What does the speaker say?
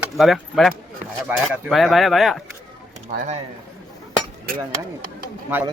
बाब्या, बाळ्या. बाया. बाळ्या, बाळ्या, बाळ्या. बाया.